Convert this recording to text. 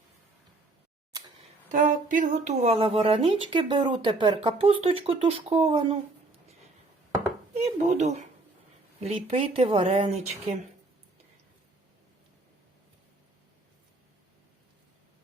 Так, підготувала варенички, беру тепер капусточку тушковану і буду ліпити варенички.